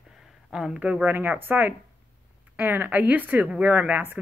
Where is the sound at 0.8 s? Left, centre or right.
Right.